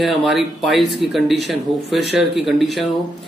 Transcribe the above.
है, हमारी पाइल्स की कंडीशन हो, फिशर की कंडीशन हो।